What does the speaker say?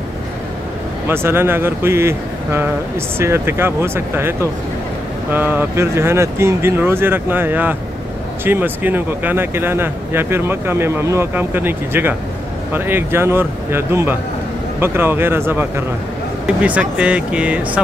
मसलन अगर कोई इससे इर्तिकाब हो सकता है तो फिर जो है ना 3 दिन रोज़े रखना या 6 मस्कीनों को खाना खिलाना या फिर मक्का में ममनुआ काम करने की जगह पर एक जानवर या दुम्बा बकरा वगैरह ज़बह करना। देख भी सकते हैं कि।